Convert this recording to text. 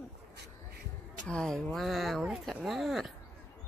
Oh wow, look at that.